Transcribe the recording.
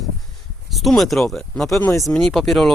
100-metrowe. Na pewno jest mniej papierologii.